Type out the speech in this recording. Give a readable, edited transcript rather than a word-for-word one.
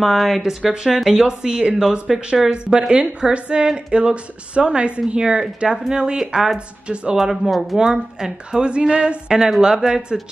My description and you'll see in those pictures. But in person, it looks so nice in here. It definitely adds just a lot of more warmth and coziness. And I love that it's a